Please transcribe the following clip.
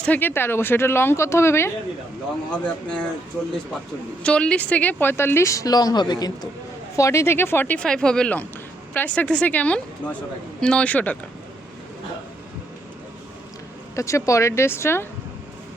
থেকে 13 বছর। এটা লং কত হবে ভাইয়া? লং হবে আপনার 40-45। 40 থেকে 45 লং হবে কিন্তু, 40 থেকে 45 হবে লং। প্রাইস থাকতেছে কেমন? 900 টাকা। 900 টাকা। এটা হচ্ছে পরের ড্রেসটা।